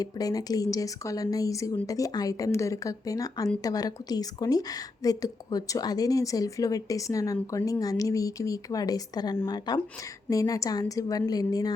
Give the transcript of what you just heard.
ఎప్పుడైనా క్లీన్ చేసుకోవాలన్నా ఈజీగా ఉంటుంది. ఐటెం దొరకకపోయినా అంతవరకు తీసుకొని వెతుక్కోవచ్చు. అదే నేను సెల్ఫ్లో పెట్టేసినాను అనుకోండి, ఇంక అన్నీ వీకి వీకి పడేస్తారనమాట. నేను ఆ ఛాన్స్ ఇవ్వనులేండి.